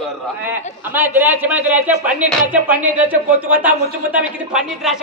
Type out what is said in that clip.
அம்மா திராட்சை, திராட்சை, பன்னீர் திராட்சை, பன்னீர் திராட்சை, கொத்து கொத்தா முத்து முத்தா விற்கிது பன்னீர் திராட்சை.